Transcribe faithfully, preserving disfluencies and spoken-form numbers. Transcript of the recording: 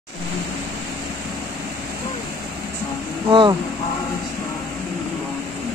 Oh.